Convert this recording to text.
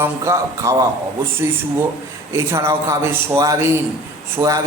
লঙ্কা খাওয়া অবশ্যই শুভ। এছাড়াও খাবে সয়াবিন।